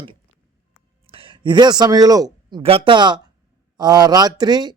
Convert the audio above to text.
ఇదే సమయంలో గత రాత్రి.